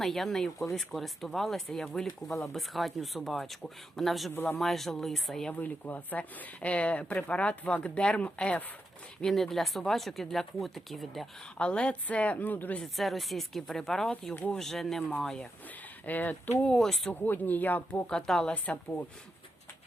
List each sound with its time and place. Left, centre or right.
0.0 s speech: centre
5.5 s speech: left
9.2 s speech: centre
11.5 s speech: left
13.0 s speech: centre
16.0 s speech: left
16.6 s speech: centre
17.2 s speech: left
18.1 s speech: centre
18.5 s speech: left